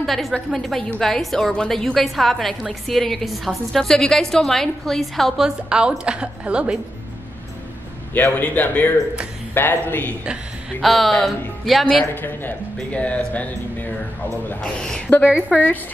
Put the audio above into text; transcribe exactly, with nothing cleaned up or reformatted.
That is recommended by you guys, or one that you guys have and I can like see it in your guys' house and stuff. So if you guys don't mind, please help us out. Hello, babe. Yeah, we need that mirror badly. We need um, badly. Yeah, I mean, carrying that big ass vanity mirror all over the house. The very first